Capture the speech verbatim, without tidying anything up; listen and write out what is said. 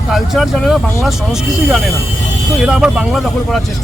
Culture জানে না, বাংলা সংস্কৃতি জানে না, তো এরা আবার বাংলা দখল করার চেষ্টা।